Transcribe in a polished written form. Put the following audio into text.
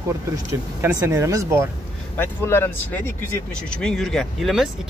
Ko'rib turish uchun konditsionerimiz bor. Magnitofonlarimiz ishlaydi, 273 ming yurgan. Yilimiz.